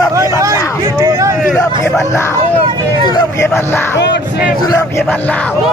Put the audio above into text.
जुल्म की बल्ला, जुल्म की बल्ला, जुल्म की बल्ला।